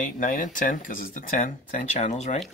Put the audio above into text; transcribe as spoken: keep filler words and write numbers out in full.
eight, nine, and ten, 'cause it's the ten, ten channels, right?